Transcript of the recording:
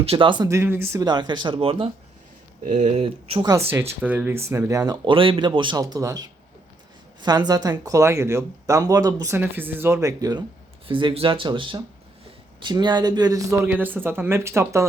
Türkçe'de aslında dil bilgisi bile arkadaşlar bu arada çok az şey çıktı dil bilgisinde bile. Yani orayı bile boşalttılar. Fen zaten kolay geliyor. Ben bu arada bu sene fiziği zor bekliyorum. Fiziğe güzel çalışacağım. Kimya ile biyoloji zor gelirse zaten MEB kitaptan.